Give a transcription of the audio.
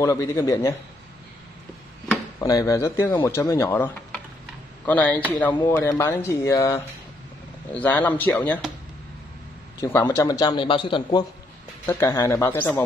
Là vi tiết kiệm điện nhé. Con này về rất tiếc là một chấm nhỏ thôi. Con này anh chị nào mua thì em bán anh chị giá 5 triệu nhé. Chuyển khoản 100% này bao ship toàn quốc. Tất cả hàng này bao test trong vòng.